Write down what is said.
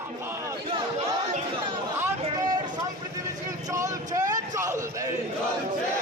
আজকের সম্প্রীতি মিছিল চলছে, চলবে।